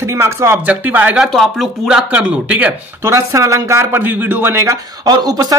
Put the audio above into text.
3 marks का objective आएगा, तो आप लोग पूरा कर लो, ठीक है। तो रस छंद अलंकार पर भी वीडियो बनेगा और उपसर्ग।